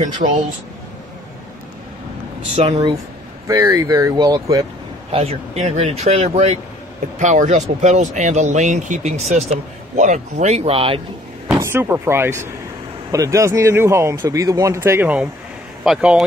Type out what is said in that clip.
Controls, sunroof, very, very well equipped. Has your integrated trailer brake, power adjustable pedals, and a lane keeping system. What a great ride, super price, but it does need a new home, so be the one to take it home by calling.